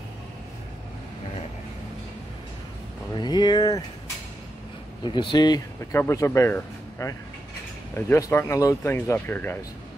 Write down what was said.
All right. Over here, you can see the cupboards are bare, right? They're just starting to load things up here, guys.